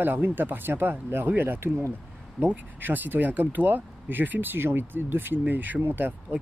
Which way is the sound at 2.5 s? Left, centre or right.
Right.